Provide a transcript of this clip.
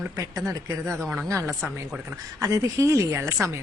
പെട്ടെന്ന് എടുക്കരുത്, അത് ഉണങ്ങാനുള്ള സമയം കൊടുക്കണം, അതായത് ഹീൽ ചെയ്യാനുള്ള സമയം.